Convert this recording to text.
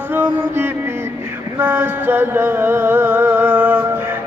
Gibi mesela.